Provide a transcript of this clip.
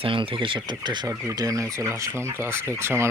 Channel থেকে ছোট্ট একটা শর্ট ভিডিও নিয়ে চলে আসলাম। তো আজকে হচ্ছে আমার